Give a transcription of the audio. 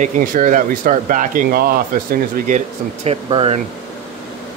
Making sure that we start backing off as soon as we get some tip burn.